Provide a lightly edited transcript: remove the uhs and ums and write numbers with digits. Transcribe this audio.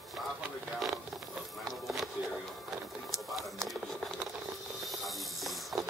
500 gallons of flammable material. I can think of about a million places I need to be.